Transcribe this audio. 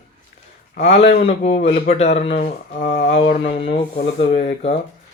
ఆలయమునకు వెలుపటి ఆవరణమును కొలత వేయక.